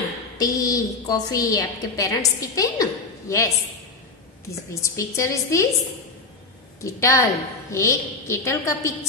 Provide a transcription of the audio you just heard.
Tea, coffee आपके parents पीते हैं ना? Yes. This which picture is this? Kettle. एक केटल का पिक्चर।